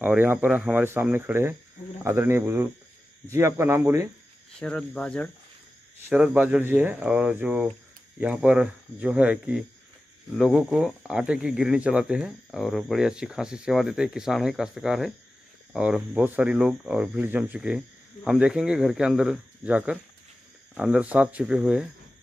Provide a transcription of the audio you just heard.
और यहाँ पर हमारे सामने खड़े हैं आदरणीय बुजुर्ग जी, आपका नाम बोलिए। शरद बाजड़। शरद बाजड़ जी है और जो यहाँ पर जो है कि लोगों को आटे की गिरनी चलाते हैं और बड़ी अच्छी खासी सेवा देते हैं। किसान है, काश्तकार है और बहुत सारे लोग और भीड़ जम चुके हैं। हम देखेंगे घर के अंदर जाकर, अंदर सांप छिपे हुए हैं।